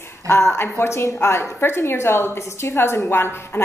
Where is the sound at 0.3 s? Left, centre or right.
Left.